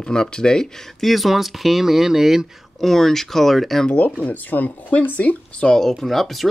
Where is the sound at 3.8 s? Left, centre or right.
Left.